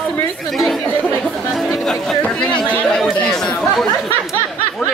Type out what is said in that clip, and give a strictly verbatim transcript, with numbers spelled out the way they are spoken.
Customers when they see their like about to take a picture of me, I'm like,